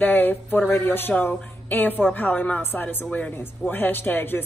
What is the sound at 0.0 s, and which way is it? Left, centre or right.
Speech, left.